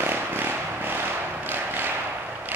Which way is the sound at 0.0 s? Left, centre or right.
Right.